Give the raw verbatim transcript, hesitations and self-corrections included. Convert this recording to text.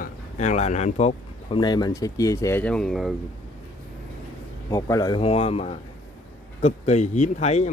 An lành hạnh phúc. Hôm nay mình sẽ chia sẻ cho mọi người một cái loại hoa mà cực kỳ hiếm thấy nha.